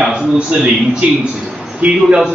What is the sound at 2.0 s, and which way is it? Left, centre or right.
Speech, centre.